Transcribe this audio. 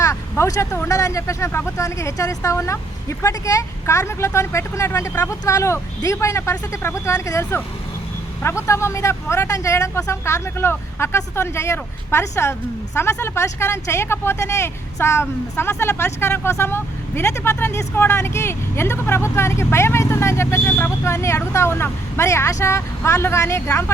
భవిష్యత్తు ఉండదని చెప్పేసి మేము ప్రభుత్వానికి హెచ్చరిస్తూ ఉన్నాం. ఇప్పటికే కార్మికులతో పెట్టుకున్నటువంటి ప్రభుత్వాలు దిగిపోయిన పరిస్థితి ప్రభుత్వానికి తెలుసు. ప్రభుత్వం మీద పోరాటం చేయడం కోసం కార్మికులు అక్కసుతో చేయరు. సమస్యల పరిష్కారం చేయకపోతేనే సమస్యల పరిష్కారం కోసము వినతి పత్రం తీసుకోవడానికి ఎందుకు ప్రభుత్వానికి భయం అవుతుందని చెప్పేసి మేము ప్రభుత్వాన్ని అడుగుతూ ఉన్నాం. మరి ఆశ వాళ్ళు కానీ గ్రామ